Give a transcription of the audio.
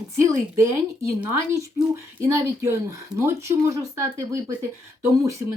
Цілий день і на ніч п'ю, і навіть ночі можу встати випити, тому.